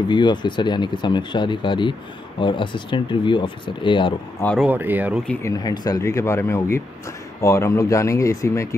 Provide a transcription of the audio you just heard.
Review officer यानी कि समीक्षा अधिकारी और assistant review officer ARO, RO और ARO की in hand salary के बारे में होगी। और हम लोग जानेंगे इसी में कि।